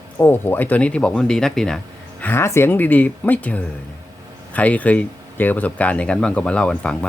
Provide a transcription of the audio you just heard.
โอ้โห ไอตัวนี้ที่บอกว่ามันดีนักดีนะหาเสียงดีๆ ไม่เจอ ใครเคยเจอประสบการณ์อย่างนั้นบ้างก็มาเล่ากันฟังบ้าง